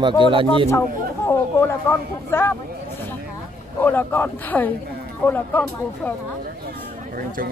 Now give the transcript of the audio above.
Cô Mà kiểu là nhìn cháu cụ Hồ, cô là con cụ Giáp, cô là con thầy, cô là con của Phật.